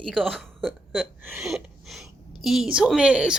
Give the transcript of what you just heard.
이거 이 소매.